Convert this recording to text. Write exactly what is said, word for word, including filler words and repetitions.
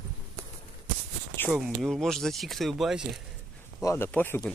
Чё, может зайти к той базе? Ладно, пофигу.